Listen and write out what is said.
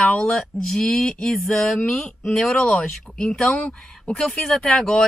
Aula de exame neurológico. Então, o que eu fiz até agora